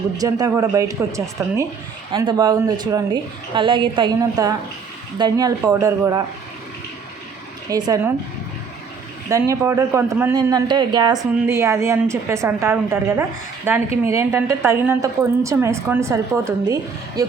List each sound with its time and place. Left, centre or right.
0.2 s a man's voice: centre
7.7 s a man's voice: centre
9.3 s a man's voice: centre